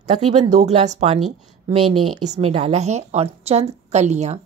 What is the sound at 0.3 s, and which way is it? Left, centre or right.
Speech, right.